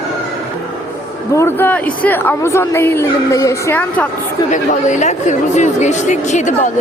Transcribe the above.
Burada ise Amazon nehirlerinde yaşayan tatlı su köpek balığıyla kırmızı yüzgeçli kedi balığı.